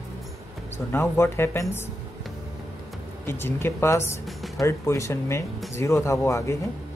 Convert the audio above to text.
So now what happens कि जिनके पास third position में 0 था वो आगे है।